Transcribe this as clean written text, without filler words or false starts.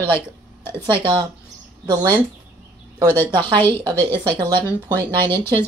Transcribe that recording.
Like, it's like the length or the height of it is like 11.9 inches.